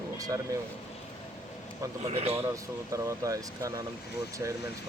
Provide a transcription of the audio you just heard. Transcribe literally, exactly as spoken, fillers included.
ఒకసారి మేము కొంతమంది డోనర్స్, తర్వాత ఇస్కాన్ అనంతపూర్ చైర్మన్.